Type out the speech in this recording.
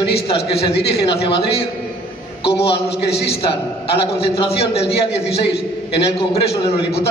Que se dirigen hacia Madrid, como a los que asistan a la concentración del día 16 en el Congreso de los Diputados.